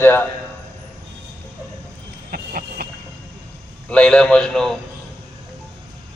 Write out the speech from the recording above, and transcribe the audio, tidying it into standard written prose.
Laila Majnu.